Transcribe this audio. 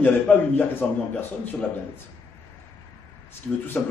N'y avait pas 8 milliards 400 millions de personnes sur la planète. Ce qui veut tout simplement